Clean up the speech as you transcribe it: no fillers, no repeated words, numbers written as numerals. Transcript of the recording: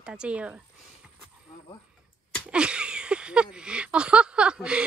यता चाहिँ यो।